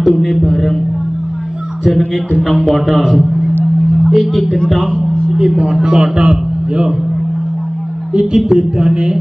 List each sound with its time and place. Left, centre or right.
0.0 s a man's voice: centre
2.4 s a man's voice: centre
4.1 s a man's voice: centre
4.9 s music: left
5.8 s a man's voice: right
8.1 s a man's voice: right